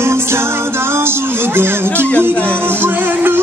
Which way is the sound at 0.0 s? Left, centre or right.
Right.